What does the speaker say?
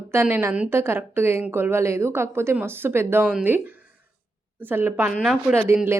మొత్తం నేను అంత కరెక్ట్గా ఏం కొలవలేదు, కాకపోతే మస్తు పెద్ద ఉంది అసలు. పన్నా కూడా దీని.